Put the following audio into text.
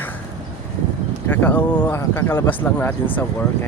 Kakalabas lang natin sa work.